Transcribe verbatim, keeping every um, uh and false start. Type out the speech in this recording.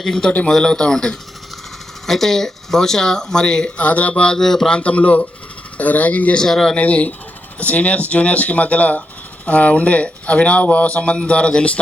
Ragging తోటి మొదలవుతూ ఉంటుంది. అయితే బహుశా మరి ఆదిలాబాద్ ప్రాంతంలో ర్యాగింగ్ చేశారు అనేది సీనియర్స్ జూనియర్స్కి మధ్యలో ఆ, ఉండే అవినాభావ సంబంధం ద్వారా తెలుస్తూ.